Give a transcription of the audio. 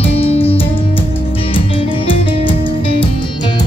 (no speech)